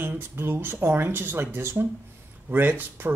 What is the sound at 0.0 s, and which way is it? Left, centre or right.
Speech, right.